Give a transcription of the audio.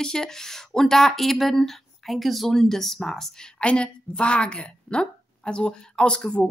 Und da eben ein gesundes Maß, eine Waage, ne? Also ausgewogen.